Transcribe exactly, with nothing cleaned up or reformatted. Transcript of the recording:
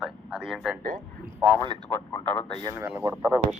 అది ఏంటంటే పాములు ఎత్తి పట్టుకుంటారు, దయ్యాలను వెళ్ళగొడతారు.